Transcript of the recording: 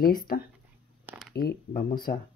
Lista. Y vamos a